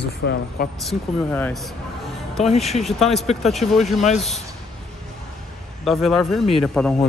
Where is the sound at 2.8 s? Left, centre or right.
Centre.